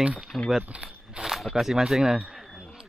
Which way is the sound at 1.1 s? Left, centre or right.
Centre.